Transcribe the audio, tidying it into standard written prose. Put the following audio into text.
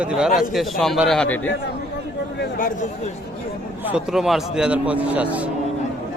বৃহস্পতিবার, আজকে সোমবারে হাট এটি 17 মার্চ 2025 আজ।